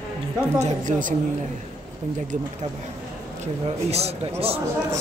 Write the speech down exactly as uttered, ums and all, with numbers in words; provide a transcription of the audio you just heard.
Dia penjaga sini lah, penjaga maktabah. Kira rais, rais.